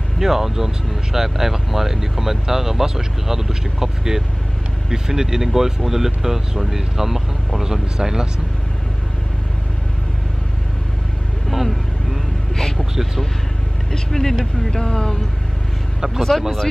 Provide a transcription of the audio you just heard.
Ja, ansonsten schreibt einfach mal in die Kommentare, was euch gerade durch den Kopf geht. Wie findet ihr den Golf ohne Lippe? Sollen wir sie dran machen oder sollen wir es sein lassen? Warum guckst du jetzt so? Ich will die Lippe wieder haben. Wir sollten es